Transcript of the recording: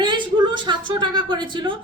ড্রেসগুলো 700 টাকা করেছিল।